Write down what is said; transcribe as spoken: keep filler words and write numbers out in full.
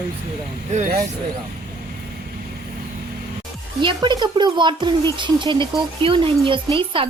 జై శ్రీరామ్. ఎప్పటికప్పుడు వార్తలను వీక్షించేందుకు queue nine news ని.